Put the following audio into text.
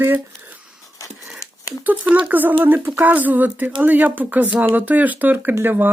Тут вона казала не показувати, але я показала, то є шторка для вас.